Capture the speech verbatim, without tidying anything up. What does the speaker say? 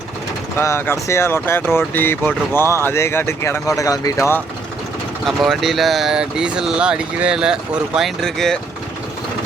கடைசியாக லொட்டாட்டர் ஓட்டி போட்டிருப்போம். அதே காட்டுக்கு கிடங்கோட்டை கிளம்பிட்டோம். நம்ம வண்டியில் டீசல்லாம் அடிக்கவே இல்லை. ஒரு பாயிண்ட் இருக்குது.